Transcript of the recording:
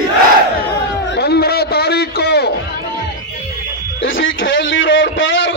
15 तारीख को इसी खेजड़ली रोड पर।